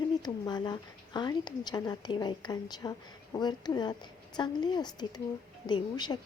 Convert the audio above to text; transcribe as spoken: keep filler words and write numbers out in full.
मी तुम्हाला आणि तुमच्या नातेवाईकांच्या वर्तुळात चांगले अस्तित्व देऊ शकेन.